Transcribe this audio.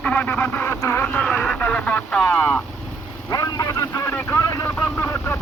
வண்டி பந்தயத்தில் ஒன்றல்ல இரண்டல்ல மாட்டா 9 ஜோடி காளைகள் பங்கு பெற்ற.